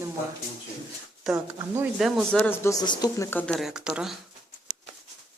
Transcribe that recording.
Немає. Так, а ну йдемо зараз до заступника директора.